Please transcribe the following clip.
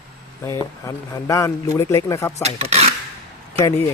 ในหันด้านรูเล็ก ๆ นะครับ ใส่เข้าไปแค่นี้เอง